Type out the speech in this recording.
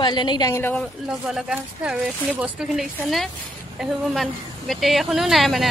ছোৱালীজনীক দাঙি ল'ব লগা হৈছে। আৰু এইখিনি বস্তুখিনি দেখিছেনে, এইবোৰ মানে বেটেৰী এখনো নাই মানে।